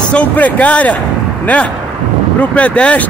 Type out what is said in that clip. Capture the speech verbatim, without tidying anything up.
São precária, né? Pro pedestre.